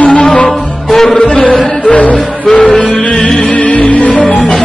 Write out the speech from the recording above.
Por verte feliz.